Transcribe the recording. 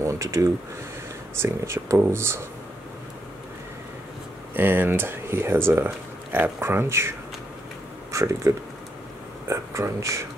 Want to do signature pose, and he has a ab crunch, pretty good ab crunch.